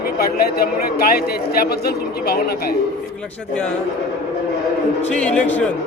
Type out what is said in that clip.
तुम्ही पाडलाय, त्यामुळे काय त्याबद्दल तुमची भावना काय? एक लक्षात घ्या, कुठची इलेक्शन.